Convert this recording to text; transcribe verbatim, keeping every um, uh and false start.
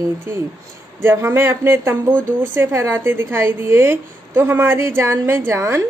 थी। जब हमें अपने तंबू दूर से फहराते दिखाई दिए तो हमारी जान में जान।